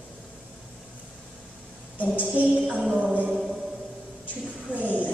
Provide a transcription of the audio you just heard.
And take a moment to pray.